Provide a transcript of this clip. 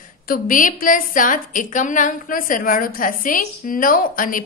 તો 2 પ્લસ 7, એકમના અંકનો સરવાળો થશે 9 અને